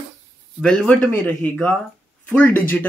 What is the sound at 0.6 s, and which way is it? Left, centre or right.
Speech, centre.